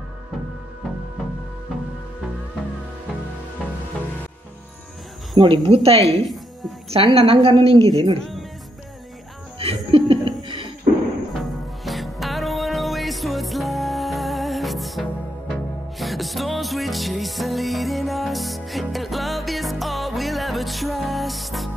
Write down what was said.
ನೋಡಿ, ಬೂತಾಯಿ ಸಣ್ಣ ನಂಗನ್ನು ನಿಂಗಿದೆ ನೋಡಿ. I don't wanna waste what's left. The storms we chase are leading us, and love is all we'll ever trust.